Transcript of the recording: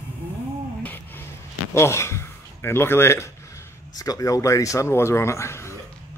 Oh, and look at that. It's got the old lady sun visor on it.